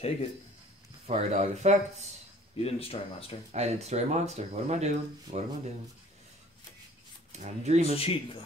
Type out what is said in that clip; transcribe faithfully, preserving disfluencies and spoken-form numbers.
Take it. Fire Dog effects. You didn't destroy a monster. I didn't destroy a monster. What am I doing? What am I doing? I'm dreaming. It's cheating.